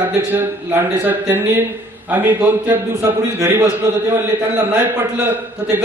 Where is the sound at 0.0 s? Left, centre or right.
Right.